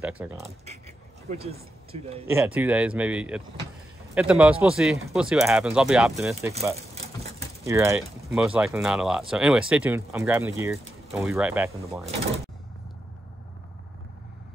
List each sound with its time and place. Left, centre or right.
0.0 s speech: centre
0.7 s a sound: right
2.2 s speech: centre
7.6 s speech: centre